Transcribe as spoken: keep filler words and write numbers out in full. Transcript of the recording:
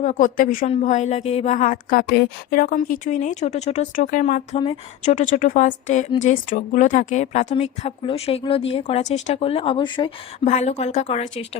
করতে ভীষণ ভয় লাগে বা হাত কাঁপে, এরকম কিছুই নেই। ছোটো ছোটো স্ট্রোকের মাধ্যমে, ছোটো ছোটো ফার্স্টে যে স্ট্রোকগুলো থাকে, প্রাথমিক ধাপগুলো, সেইগুলো দিয়ে করার চেষ্টা করলে অবশ্যই ভালো কলকা করার চেষ্টা।